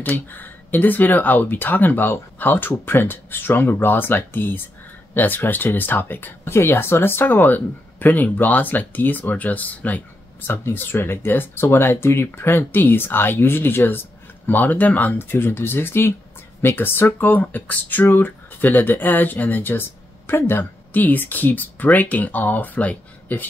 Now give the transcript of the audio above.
In this video, I will be talking about how to print stronger rods like these. Let's crash to this topic. Okay, yeah, so let's talk about printing rods like these or just like something straight like this. So when I 3D print these, I usually just model them on Fusion 360, make a circle, extrude, fillet the edge, and then just print them. These keeps breaking off. Like if